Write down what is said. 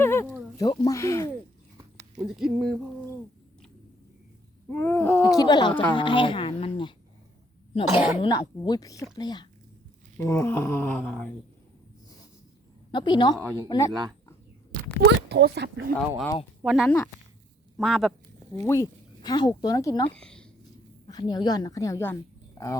เยอะมาก มันจะกินมือพ่อ มันคิดว่าเราจะให้อาหารมันไง เนาะบ่อนู้นอ่ะโอ้ยเพียบเลยอ่ะ เนาะปีเนาะ เอาอย่างอื่นล่ะ อุ้ยโทรศัพท์ เอา วันนั้นอะมาแบบอุ้ยห้าหกตัวนะกินเนาะข้าวเหนียวหย่อนนะข้าวเหนียวหย่อน เอา